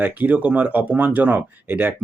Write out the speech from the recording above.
কীরকমের অপমানজনক এটা।